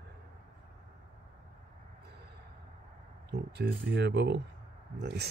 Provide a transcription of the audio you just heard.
Oh, there's the air bubble. Nice.